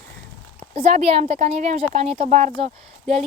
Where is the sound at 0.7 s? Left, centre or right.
Right.